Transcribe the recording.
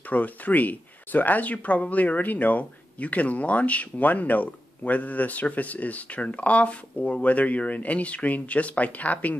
Pro 3. So as you probably already know, you can launch OneNote whether the Surface is turned off or whether you're in any screen just by tapping.